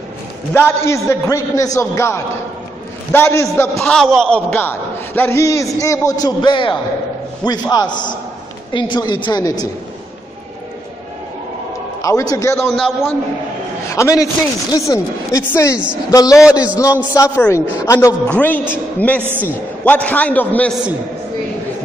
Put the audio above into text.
That is the greatness of God. That is the power of God, that He is able to bear with us into eternity. Are we together on that one? I mean, it says, listen, it says, the Lord is long-suffering and of great mercy. What kind of mercy?